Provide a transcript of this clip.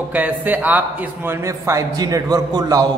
तो कैसे आप इस मोबाइल में 5G network को लाओ।